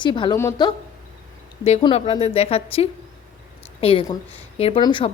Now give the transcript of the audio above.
ভালো মতো। দেখুন আপনাদের দেখাচ্ছি, এই দেখুন। এরপর আমি সব।